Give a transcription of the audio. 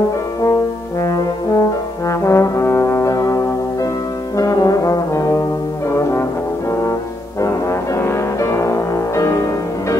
(no speech)